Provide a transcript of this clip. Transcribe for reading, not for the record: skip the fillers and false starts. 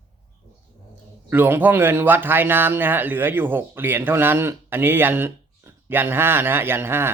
หลวงพ่อเงินวัดท้ายน้ำนะฮะเหลืออยู่6เหรียญเท่านั้น อันนี้ยัน5นะฮะยัน5